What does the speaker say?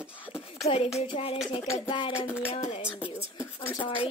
But if you try to take a bite of me, I'll end you. I'm sorry.